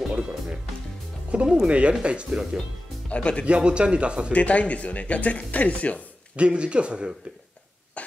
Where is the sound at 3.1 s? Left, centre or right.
Left.